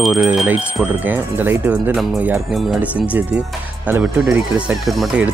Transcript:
ஒரு லைட்ஸ் போட்டிருக்கேன். இந்த லைட்டு வந்து நம்ம யாருக்குமே முன்னாடி செஞ்சது. அதில் விட்டு விட்டு அடிக்கிற சர்க்யூட் மட்டும் எடுத்து.